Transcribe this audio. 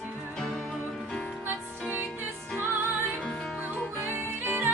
Let's take this time, we'll wait it.